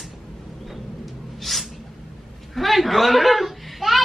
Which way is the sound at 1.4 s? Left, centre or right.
Centre.